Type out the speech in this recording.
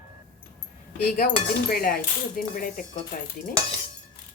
ಈಗ ಉದ್ದಿನಬೇಳೆ ಆಯಿತು, ಉದ್ದಿನಬೇಳೆ ತೆಕ್ಕೋತಾ ಇದ್ದೀನಿ.